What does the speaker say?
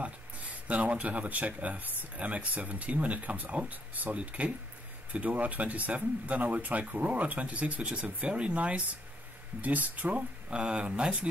Then I want to have a check of MX-17 when it comes out, Solid K, Fedora 27. Then I will try Korora 26, which is a very nice distro, nicely